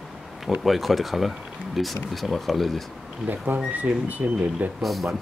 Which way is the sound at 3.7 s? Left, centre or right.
Right.